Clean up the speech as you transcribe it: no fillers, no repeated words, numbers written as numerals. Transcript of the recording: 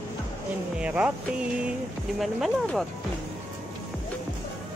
Ini roti, di mana-mana roti.